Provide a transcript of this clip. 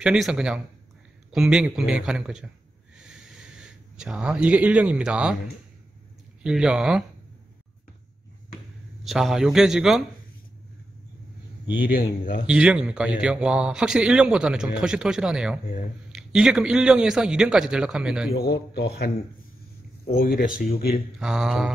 편의상 그냥 군뱅이 군뱅이 가는 거죠. 자, 이게 1령입니다. 1령. 자, 요게 지금 2령입니다. 2령입니까? 예. 2령. 와, 확실히 1령보다는 좀 토실토실하네요. 예. 이게 그럼 1령에서 2령까지 되려고 하면은 요것도 한 5일에서 6일. 아.